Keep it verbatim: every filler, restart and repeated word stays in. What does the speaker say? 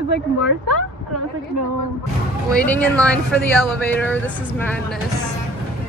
Like, Martha? And I was like, no. Waiting in line for the elevator. This is madness.